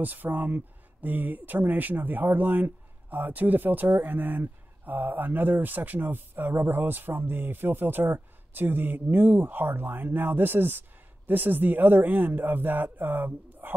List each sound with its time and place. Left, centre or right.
0.0 s speech: right